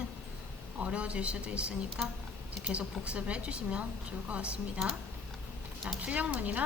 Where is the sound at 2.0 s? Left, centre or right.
Centre.